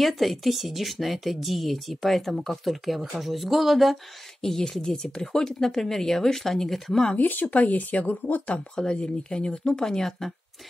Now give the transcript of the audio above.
И ты сидишь на этой диете. И поэтому, как только я выхожу из голода, и если дети приходят, например, я вышла, они говорят: мам, есть что поесть? Я говорю: вот там в холодильнике. Они говорят: ну, понятно.